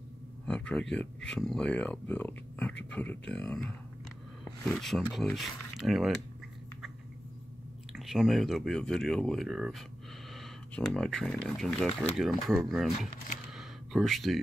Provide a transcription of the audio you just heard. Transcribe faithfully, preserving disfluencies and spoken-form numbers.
After I get some layout built, I have to put it down, put it someplace. Anyway, so maybe there'll be a video later of some of my train engines after I get them programmed. Of course, the